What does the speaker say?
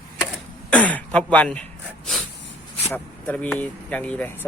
ท็อปวัน ครับจระบีอย่างดีเลย